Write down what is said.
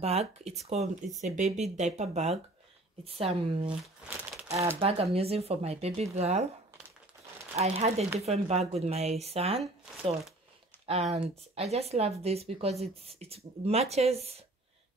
Bag. It's a baby diaper bag. It's a bag I'm using for my baby girl. I had a different bag with my son, so, and I just love this because it matches.